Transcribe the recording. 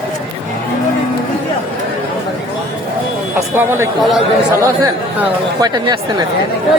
আসসালামু আলাইকুম, ভালো আছেন? কয়টা নিয়ে আসছেন আজকে?